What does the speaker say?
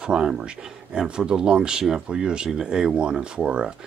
primers, and for the lung sample using the A1 and 4F.